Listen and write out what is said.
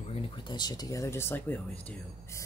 We're gonna quit that shit together just like we always do.